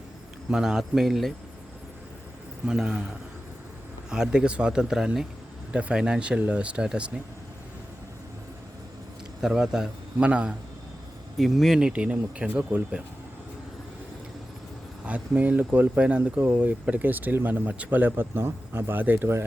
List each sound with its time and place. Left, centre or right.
0.5 s a man's voice: centre
2.6 s speech: centre
4.1 s speech: centre
9.4 s speech: centre
11.3 s a man's voice: centre
11.8 s speech: centre
15.0 s speech: centre